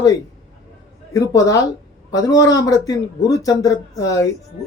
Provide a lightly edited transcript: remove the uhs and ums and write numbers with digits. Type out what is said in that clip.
இருப்பதால் 11ஆம் இடத்தின் குரு சந்திர.